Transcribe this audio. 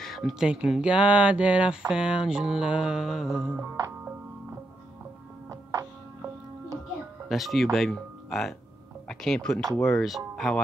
I'm thanking God that I found your love. That's for you, baby. I can't put into words how